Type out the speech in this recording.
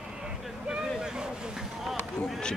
Czy